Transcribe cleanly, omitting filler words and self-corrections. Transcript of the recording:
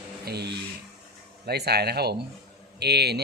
ไอ้ ไร้สายนะครับผม A